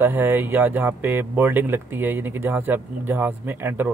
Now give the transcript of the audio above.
है या जहाँ पे बोर्डिंग लगती है, यानी कि जहाँ से आप जहाज़ में एंटर।